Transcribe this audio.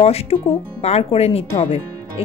রসটুকু বার করে নিতে হবে।